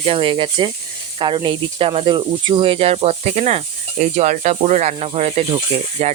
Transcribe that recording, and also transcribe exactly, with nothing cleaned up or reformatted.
হয়ে গেছে, কারণ এই দিকটা আমাদের উঁচু হয়ে যাওয়ার পর থেকে না এই জলটা পুরো রান্নাঘরেতে ঢোকে, যার।